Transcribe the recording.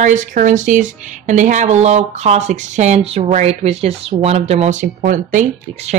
Various currencies, and they have a low cost exchange rate, which is one of the most important things, exchange.